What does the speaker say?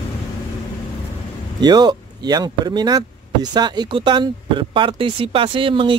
Yuk, yang berminat bisa ikutan berpartisipasi.